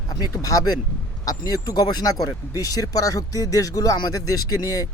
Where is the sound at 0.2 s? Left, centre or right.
Left.